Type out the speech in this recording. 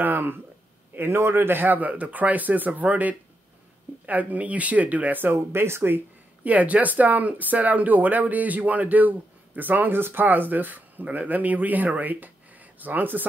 In order to have the crisis averted, I mean, you should do that. So basically, yeah, just set out and do it. Whatever it is you want to do, as long as it's positive. Let me reiterate. As long as it's